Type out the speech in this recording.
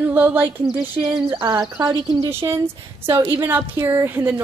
Low light conditions, cloudy conditions. So even up here in the